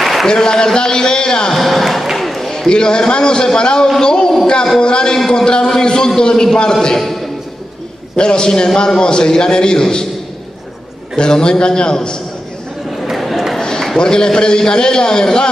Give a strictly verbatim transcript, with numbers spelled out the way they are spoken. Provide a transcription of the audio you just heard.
Pero la verdad libera. Y los hermanos separados nunca podrán encontrar un insulto de mi parte. Pero sin embargo seguirán heridos, pero no engañados. Porque les predicaré la verdad.